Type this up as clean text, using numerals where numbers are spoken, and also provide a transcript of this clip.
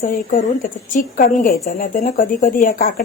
हे करून त्याचा चीक काढून घ्यायचा, नाही तर ना कधी कधी या काकड्या.